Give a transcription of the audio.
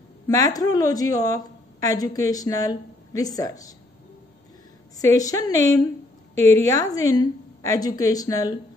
Methodology of Educational Research. Session name, Areas in Educational